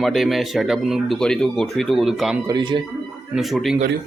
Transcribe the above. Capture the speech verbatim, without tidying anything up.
માટે મેં સેટઅપનું બધું કર્યું હતું, ગોઠવ્યું હતું, બધું કામ કર્યું છે, એનું શૂટિંગ કર્યું.